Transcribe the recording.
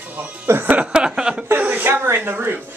There's a camera in the room.